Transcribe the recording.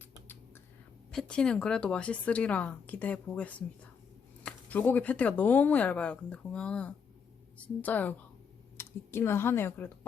패티는 그래도 맛있으리라 기대해 보겠습니다. 불고기 패티가 너무 얇아요. 근데 보면은 진짜 얇아. 있기는 하네요. 그래도.